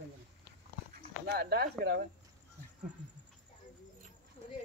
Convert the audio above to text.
ना, डांस करावे।